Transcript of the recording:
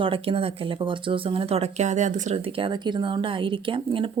തുടയ്ക്കുന്നതൊക്കെ അല്ലേ. അപ്പോൾ കുറച്ച് ദിവസം അങ്ങനെ തുടയ്ക്കാതെ അത് ശ്രദ്ധിക്കാതൊക്കെ ഇരുന്നതുകൊണ്ടായിരിക്കാം ഇങ്ങനെ.